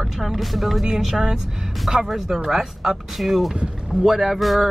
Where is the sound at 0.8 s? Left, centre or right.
Centre.